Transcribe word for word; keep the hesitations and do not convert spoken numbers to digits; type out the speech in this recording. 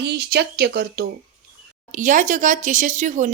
शक्य करतो. या जगात यशस्वी होण्या.